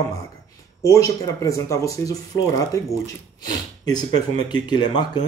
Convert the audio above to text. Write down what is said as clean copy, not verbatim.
Marca. Hoje eu quero apresentar a vocês o Floratta Gucci. Esse perfume aqui que ele é marcante.